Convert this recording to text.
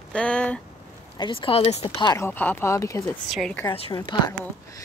I just call this the pothole pawpaw because it's straight across from a pothole.